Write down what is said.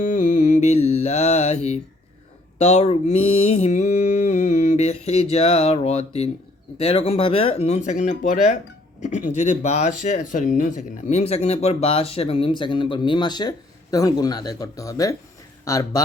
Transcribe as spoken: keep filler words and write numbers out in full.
বিল্লাহি তারমিহিম বিহিজারাতিন। তো এরকমভাবে নুন সেকেন্ডের পরে যদি বা আসে, সরি, নুন সেকেন্ড না, মিম সেকেন্ডের পর বা আসে এবং মিম সেকেন্ডের পর মিম আসে, তখন গুন্না আদায় করতে হবে। আর বা।